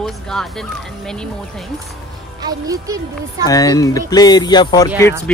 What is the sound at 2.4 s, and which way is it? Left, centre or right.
Speech, centre.